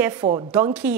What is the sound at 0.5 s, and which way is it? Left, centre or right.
Speech, centre.